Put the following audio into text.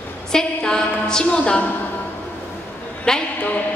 センター下田、ライト。